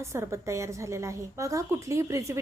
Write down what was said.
सरबत तयार झालेला आहे. बघा, कुठलीही.